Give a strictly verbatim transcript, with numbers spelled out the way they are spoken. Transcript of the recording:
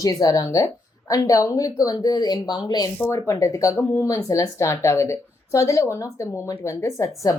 ஆகிறாங்க. அண்ட் அவங்களுக்கு வந்து எம்- அவங்கள எம்பவர் பண்ணுறதுக்காக மூமெண்ட்ஸ் எல்லாம் ஸ்டார்ட் ஆகுது. ஸோ அதில் one of the moment வந்து சத்சபா.